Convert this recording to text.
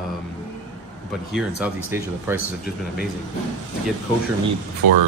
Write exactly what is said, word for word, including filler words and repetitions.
Um, but here in Southeast Asia, the prices have just been amazing. To get kosher meat for